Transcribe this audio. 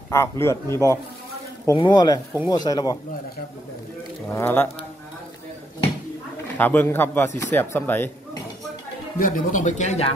อ้าว เลือดมีบ่ ผงนัวเลย ผงนัวใส่แล้วบ่ เรียบร้อยแล้วครับ มาละ ถ้าเบิ่งครับว่าสิแซ่บส่ำใด เลือดเดี๋ยวบ่ต้องไปแกะยาง